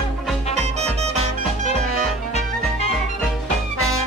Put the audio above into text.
(no speech)